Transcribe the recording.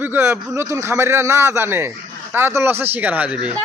নতুন খামারিরা না জানে, তারা তো লসের শিকার হয়ে যাবে।